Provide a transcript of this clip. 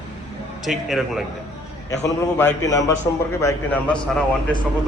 ঠিক এরকম লাগবে। এখন বলবো বাইকটি নাম্বার সম্পর্কে। বাইকটি নাম্বার ছাড়া ওয়ান টেস্ট।